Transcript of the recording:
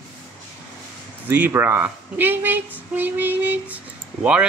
Zebra. Water.